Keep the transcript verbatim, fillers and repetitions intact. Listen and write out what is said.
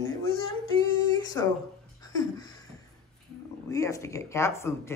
It was empty, so we have to get cat food today.